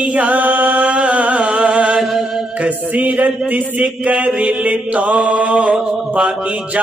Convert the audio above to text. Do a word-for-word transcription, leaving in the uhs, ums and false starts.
याद, कसरत से कर ले तौबा।